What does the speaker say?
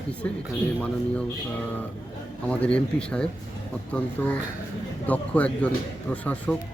অফিসে এখানে মাননীয় আমাদের এমপি সাহেব অত্যন্ত দক্ষ একজন প্রশাসক।